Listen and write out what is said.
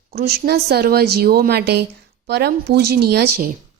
કૃષ્ણ સર્વ જીવો માટે પરમ પૂજનીય છે.